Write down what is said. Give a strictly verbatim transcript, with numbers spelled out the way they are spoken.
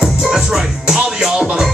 That's right, all of y'all motherfuckers.